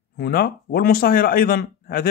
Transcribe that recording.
هنا، والمصاهرة أيضا. هذا.